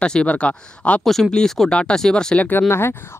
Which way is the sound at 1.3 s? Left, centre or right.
Centre.